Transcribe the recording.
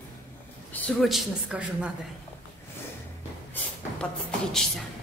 Срочно скажу, надо подстричься.